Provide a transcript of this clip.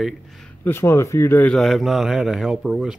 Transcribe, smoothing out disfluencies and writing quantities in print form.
This is one of the few days I have not had a helper with